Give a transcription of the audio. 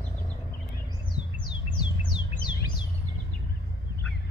(no speech)